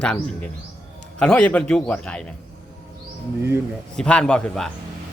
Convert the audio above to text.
ถามจริงเด้นี่ คันเฮาเฮ็ดบรรจุขวดขายแหม ดีอยู่เนาะ สิผ่านบ่คิดว่า